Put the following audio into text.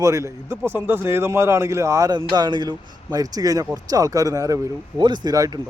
പറയില്ലേ. ഇതിപ്പോൾ സ്വന്തം സ്നേഹിതന്മാരാണെങ്കിലും ആരെന്താണെങ്കിലും മരിച്ചു കഴിഞ്ഞാൽ കുറച്ച് ആൾക്കാർ നേരെ വരും, ഓല് സ്ഥിരമായിട്ടുണ്ടോ.